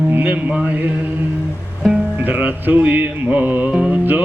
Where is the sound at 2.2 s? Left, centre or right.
Right.